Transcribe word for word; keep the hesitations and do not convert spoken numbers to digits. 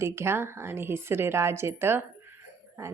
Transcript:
घ्या. आणि हे श्रीराज येतं.